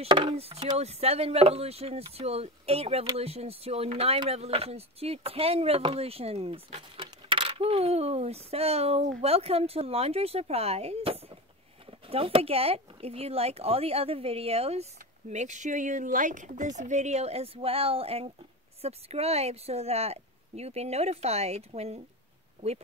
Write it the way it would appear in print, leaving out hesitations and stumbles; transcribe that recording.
207 revolutions, 208 revolutions, 209 revolutions, 210 revolutions. Ooh, so welcome to Laundry Surprise. Don't forget, if you like all the other videos, make sure you like this video as well and subscribe so that you'll be notified when we